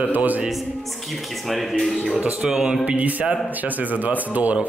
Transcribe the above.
Это вот здесь скидки, смотрите, какие. Вот стоил он 50, сейчас я за 20 долларов.